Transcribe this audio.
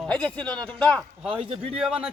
এই যে চিনো না তোমরা? হয়, যে ভিডিও বানা।